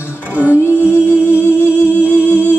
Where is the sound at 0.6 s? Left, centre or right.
Left.